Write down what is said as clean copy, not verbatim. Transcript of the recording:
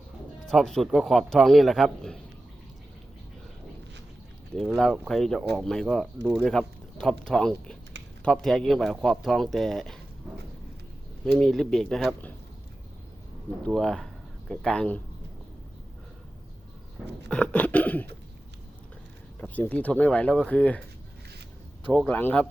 ท็อปสุดก็ขอบทองนี่แหละครับ เดี๋ยวเวลาใครจะออกใหม่ก็ดูด้วยครับ ท็อปทอง ท็อปแท้จริงแบบขอบทองแต่ ไม่มีลิปเบรกนะครับ ตัว กลางๆ กับสิ่งที่ทนไม่ไหวแล้วก็คือ โช้คหลังครับ